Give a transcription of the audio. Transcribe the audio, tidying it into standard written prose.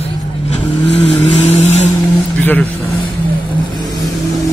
Güzel uçtu.